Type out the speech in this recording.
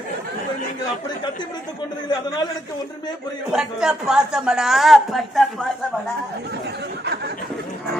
இல்லை, நீங்கள் அப்படி கட்டிப்பிடித்துக் கொண்டீர்களே, அதனால் எனக்கு ஒன்றுமே புரியவில்லை. பட்ட பாசமடா, பட்ட பாசமடா.